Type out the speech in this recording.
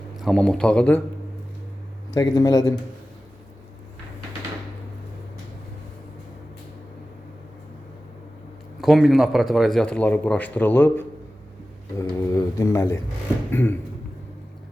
Hamam otağıdır. Təqdim elədim. Kombinin aparatı və radiatorları quraşdırılıb. Deməli.